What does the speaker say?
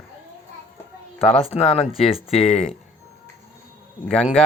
తలస్నానం చేస్తే గంగా.